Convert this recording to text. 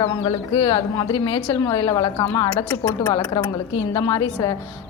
அவங்களுக்கு அது மாதிரி மேய்ச்சல் முறையில் வளர்க்காம அடைச்சி போட்டு வளர்க்குறவங்களுக்கு இந்த மாதிரி.